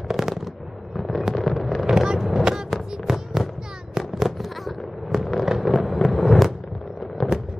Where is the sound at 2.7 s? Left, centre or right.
Centre.